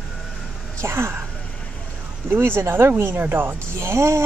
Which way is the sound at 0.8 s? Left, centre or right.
Right.